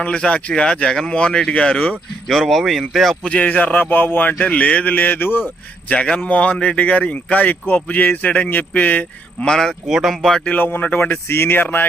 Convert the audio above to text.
సాక్షిగా జగన్మోహన్ రెడ్డి గారు ఎవరు బాబు ఇంతే అప్పు చేశారా బాబు అంటే, లేదు లేదు జగన్మోహన్ రెడ్డి గారు ఇంకా ఎక్కువ అప్పు చేశాడని చెప్పి మన కూటమి పార్టీలో ఉన్నటువంటి సీనియర్ నాయకులు.